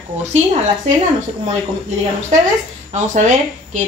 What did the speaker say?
Cocina, a la cena, no sé cómo le digan ustedes. Vamos a ver qué